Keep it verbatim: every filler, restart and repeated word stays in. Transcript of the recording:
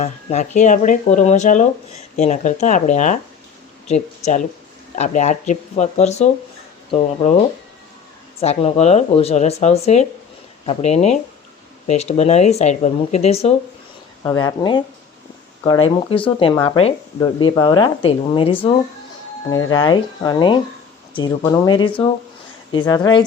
નાખીએ આપણે કોરો મસાલો, એના કરતાં આપણે આ ટ્રીપ ચાલુ આપણે આ ટ્રીપ કરશું તો આપણો શાકનો કલર બહુ સરસ આવશે. આપણે એને પેસ્ટ બનાવી સાઈડ પર મૂકી દઈશું. હવે આપણે કઢાઈ મૂકીશું, તેમાં આપણે બે પાવરા તેલ ઉમેરીશું અને રાઈ અને જીરું પણ ઉમેરીશું. એ સાથળાઈ.